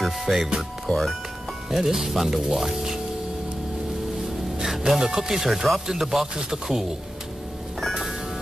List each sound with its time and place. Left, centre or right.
0.0 s music: centre
0.8 s speech: centre
1.7 s speech: centre
4.6 s speech: centre